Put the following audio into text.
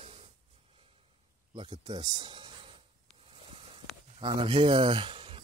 Look at this. And I'm here.